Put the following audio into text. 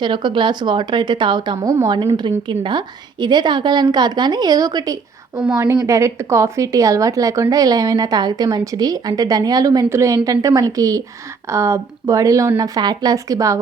చెరొక glass water అయితే తాగుతాము మార్నింగ్ డ్రింక్ కింద. ఇదే తాగాలని కాదు కానీ ఏదో ఒకటి morning direct coffee, tea అలవాటు లేకుండా ఇలా ఏమైనా తాగితే మంచిది. అంటే ధనియాలు, మెంతులు ఏంటంటే మనకి బాడీలో ఉన్న ఫ్యాట్ లాస్కి బాగా.